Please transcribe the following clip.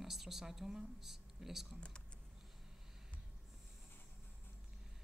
Astrocytoma less common.